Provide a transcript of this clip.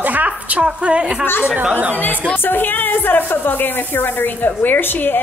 Half chocolate, half vanilla. So Hannah is at a football game, if you're wondering where she